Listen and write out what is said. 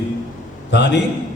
కానీ.